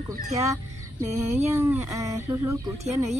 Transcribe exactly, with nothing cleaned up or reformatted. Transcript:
Cụ thia nếu nhưng à lúc lúc cụ thia nếu.